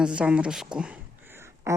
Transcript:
Заморозку.